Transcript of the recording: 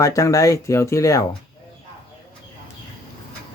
ว่าจั่งใดเที่ยวที่แล้ว